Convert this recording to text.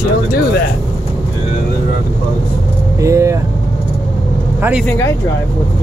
You don't do that. Yeah, they ride the clutch. Yeah. How do you think I drive with